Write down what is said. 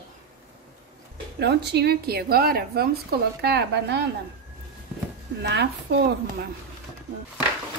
Prontinho aqui. Agora, vamos colocar a banana na forma.